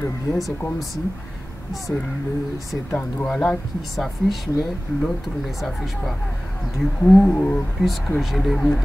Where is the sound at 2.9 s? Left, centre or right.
Left.